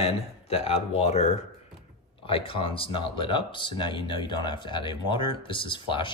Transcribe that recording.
And the add water icon's not lit up, so now you know you don't have to add any water. This is flashing.